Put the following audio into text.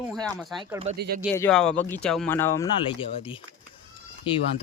શું હે આમાં સાયકલ બધી જગ્યાએ જો આવા બગીચાઓમાં ને આવામાં ના લઈ જવા દે, એ વાંધો.